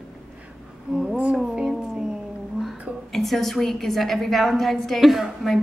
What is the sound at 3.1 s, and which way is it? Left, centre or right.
A woman's voice, centre.